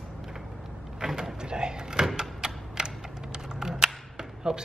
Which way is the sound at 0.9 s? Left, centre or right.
Centre.